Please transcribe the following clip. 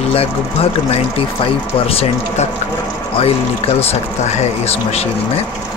लगभग 95% तक ऑयल निकल सकता है इस मशीन में।